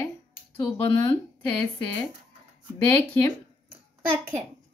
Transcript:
Tuğba'nın T'si. B kim? Bakın.